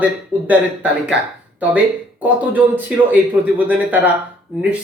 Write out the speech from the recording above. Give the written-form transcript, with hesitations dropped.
উদ্ধারের তালিকায়। তবে কতজন ছিল এই প্রতিবেদনে তারা।